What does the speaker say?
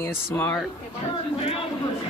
Smart.